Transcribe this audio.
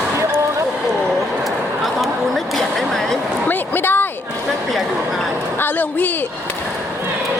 พี่โอครับโอ้โหเอาตอนกูไม่เปียกได้ไหม ไม่ได้ ไม่เปียกอยู่ไง อ่ะเรื่องพี่